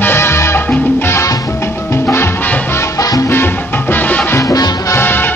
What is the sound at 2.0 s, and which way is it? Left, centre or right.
Music, left.